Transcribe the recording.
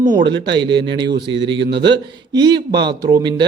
Model tile തന്നെയാണ് use ചെയ്തിരിക്കുന്നത്. ഈ ബാത്റൂമിന്റെ.